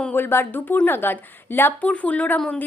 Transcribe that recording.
মঙ্গলবার দুপুর নাগাদ লাভপুর ফুল্লরা মন্দির।